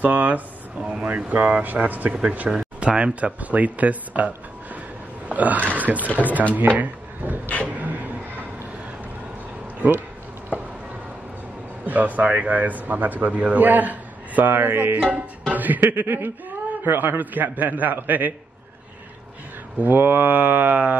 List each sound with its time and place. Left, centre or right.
0.0 s a man's voice: right
2.5 s a man's voice: right
5.3 s a man's voice: right
6.6 s speech: right
7.2 s vehicle: right
7.6 s a sound: right
11.8 s a man's voice: right
15.0 s a man's voice: right
19.8 s a man's voice: right